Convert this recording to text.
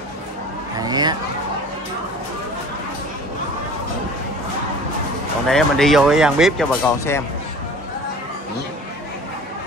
Đấy. Còn đây mình đi vô cái gian bếp cho bà con xem.